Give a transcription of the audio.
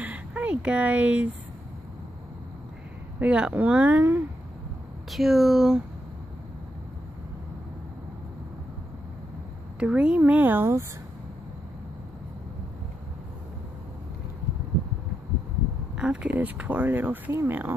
Hi guys. We got 1, 2, 3 males after this poor little female.